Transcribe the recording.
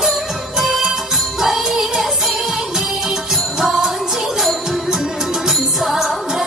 വൈരസേനേ വാഞ്ചിതം.